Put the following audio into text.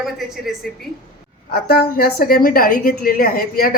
मग त्याची रेसिपी. आता ह्या सगळ्या मी डाळी घेतलेल्या आहेत. या.